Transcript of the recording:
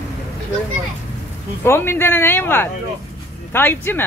Şeyim var. 10 bin tane neyin var? Takipçi mi?